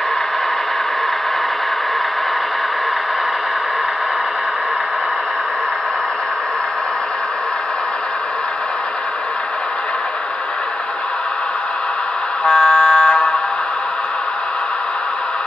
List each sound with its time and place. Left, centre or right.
12.4 s vehicle: left